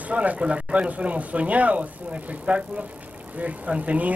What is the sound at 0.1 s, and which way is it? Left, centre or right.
A man's voice, right.